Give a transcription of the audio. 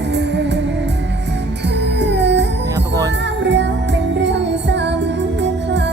นี่ครับทุกคน ความรักเป็นเรื่องสำคัญ